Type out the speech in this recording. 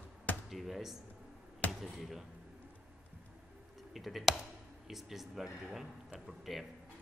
Device ether 0, এটাতে space bar দিবেন, তারপর ট্যাব।